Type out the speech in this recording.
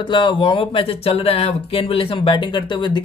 मतलब warm up matches चल रहे हैं, Kane Williamson batting करते हुए दिख।